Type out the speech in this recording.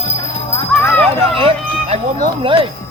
เดี๋ยวเดี๋ยวเอ็กไปหัวมุมเลย